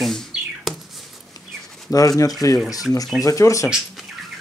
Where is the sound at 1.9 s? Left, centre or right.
Left.